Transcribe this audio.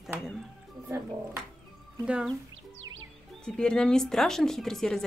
Ставим. Забор. Да. Теперь нам не страшен хитрый серый.